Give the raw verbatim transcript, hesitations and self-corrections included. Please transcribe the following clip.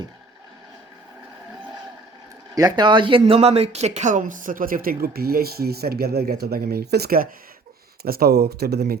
Jak na razie, no mamy ciekawą sytuację w tej grupie. Jeśli Serbia wygra, to będziemy mieli wszystkie zespoły, które będą mieli.